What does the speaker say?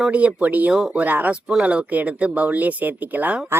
பொடியும் ஒரு அரை ஸ்பூன் அளவுக்கு எடுத்து பவுல்லே சேர்த்திக்கலாம்.